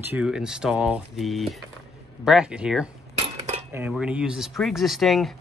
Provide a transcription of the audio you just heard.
To install the bracket here, and we're going to use this pre-existing.